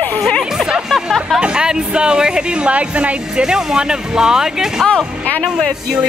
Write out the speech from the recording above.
And so we're hitting legs and I didn't want to vlog. Oh, and I'm with Yuli.